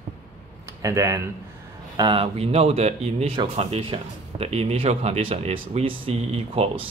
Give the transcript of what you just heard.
And then we know the initial condition. The initial condition is VC equals